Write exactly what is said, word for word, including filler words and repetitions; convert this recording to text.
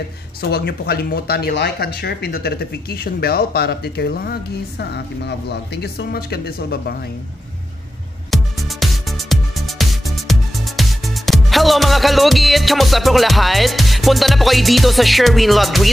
So huwag niyo po kalimutan i-like and share, pindot the notification bell para update kayo lagi sa aking mga vlog. Thank you so much. God bless all. Bye-bye. Hello mga kalugit! Kamusta po lahat? Punta na po kayo dito sa Sherwin Ladrido.